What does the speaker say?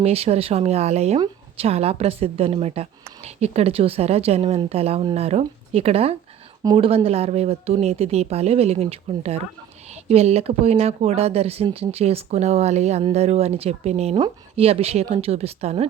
భీమేశ్వర స్వామి ఆలయం చాలా ప్రసిద్ధి అనమాట. ఇక్కడ చూసారా జనం ఎంత ఎలా ఉన్నారో. ఇక్కడ 360 వత్తు నేతి దీపాలు వెలిగించుకుంటారు. వెళ్ళకపోయినా కూడా దర్శించి చేసుకోవాలి అందరూ అని చెప్పి నేను ఈ అభిషేకం చూపిస్తాను.